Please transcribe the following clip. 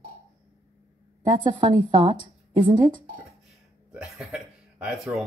That's a funny thought, isn't it? I throw